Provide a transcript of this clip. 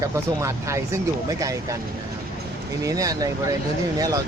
กับกระทรวงมหาดไทยซึ่งอยู่ไม่ไกลกันนะครับทีนี้เนี่ยในบริเวณพื้นที่นี้เรา